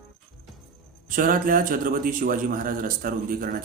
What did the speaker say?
शहरातल्या छत्रपती शिवाजी महाराज रस्ता रुंदीकरणाच्या.